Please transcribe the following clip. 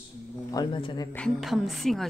얼마 전에 팬텀 싱어.